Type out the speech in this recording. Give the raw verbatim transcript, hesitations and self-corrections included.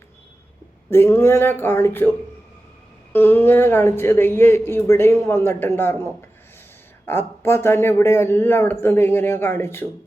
ഇതിങ്ങനെ കാണിച്ചു, ഇങ്ങനെ കാണിച്ച് ദയ്യ ഇവിടെയും വന്നിട്ടുണ്ടായിരുന്നു. അപ്പം തന്നെ ഇവിടെ എല്ലായിടത്തും ഇങ്ങനെ കാണിച്ചു.